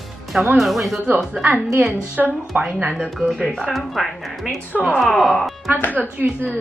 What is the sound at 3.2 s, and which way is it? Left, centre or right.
Speech, centre.